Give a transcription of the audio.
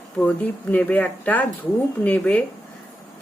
প্রদীপ নেবে, একটা ধূপ নেবে।